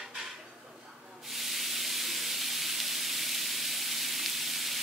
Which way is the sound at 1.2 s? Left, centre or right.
Centre.